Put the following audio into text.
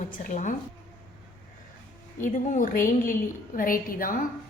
வச்சிடலாம். இதுவும் ஒரு rain lily variety தான்.